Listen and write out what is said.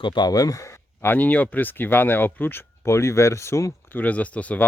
Kopałem, ani nie opryskiwane oprócz Polyversum, które zastosowałem.